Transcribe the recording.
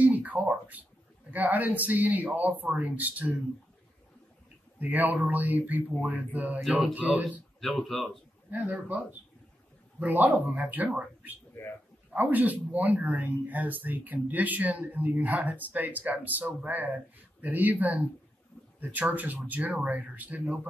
Any cars. Like, I didn't see any offerings to the elderly, people with They were closed. young kids. They were closed. Yeah, they were closed. But a lot of them have generators. Yeah. I was just wondering, has the condition in the United States gotten so bad that even the churches with generators didn't open